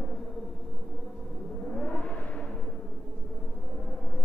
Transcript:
(no speech)